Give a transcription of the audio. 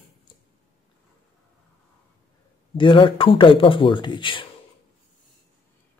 There are two types of voltage.